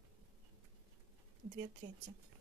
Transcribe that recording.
2 трети.